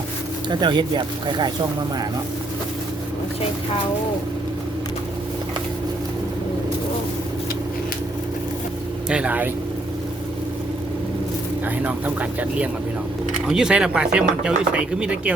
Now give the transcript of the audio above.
ก็เจ้าเฮ็ดแบบคล้ายๆช่องมาม่าเนาะ ใช้เท้า โอ้โห ได้หลาย ให้น้องทำการจัดเลี้ยงก่อนพี่น้องเอาอยี่ใส่ละปลาแซลมอนเจ้าอยี่ใส่ก็มีแต่แก้ว